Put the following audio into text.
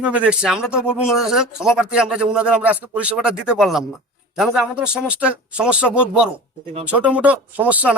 কিভাবে দেখছি? আমরা তো বলবো ওনাদের কাছে ক্ষমা প্রার্থী আমরা, যে ওনাদের আমরা আজকে পরিষেবাটা দিতে পারলাম না। কেন কি আমাদের সমস্ত সমস্যা বহুত বড়, ছোট মোটো সমস্যা না।